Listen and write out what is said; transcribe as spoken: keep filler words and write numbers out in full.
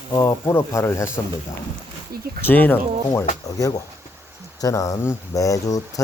어, 분업화를 했습니다. 지인은 콩을 어개고 저는 매주.